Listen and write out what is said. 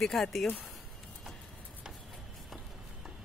दिखाती हूँ।